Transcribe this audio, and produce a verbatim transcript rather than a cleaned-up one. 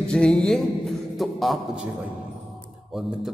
जइए तो आप जवाइए। और मित्र।